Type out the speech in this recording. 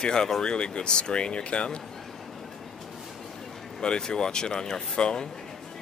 If you have a really good screen, you can. But if you watch it on your phone,